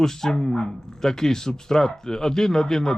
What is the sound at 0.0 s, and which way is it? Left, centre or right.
Speech, centre.